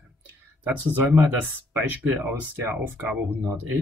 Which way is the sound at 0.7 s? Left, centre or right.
Right.